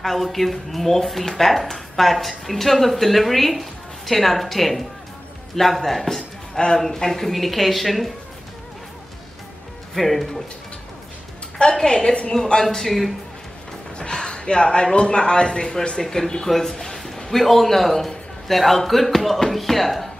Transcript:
I will give more feedback, but in terms of delivery, 10 out of 10. Love that. And communication, very important. Okay, let's move on to, yeah, I rolled my eyes there for a second because we all know that our good girl over here